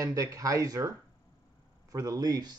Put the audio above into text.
DeKeyser for the Leafs.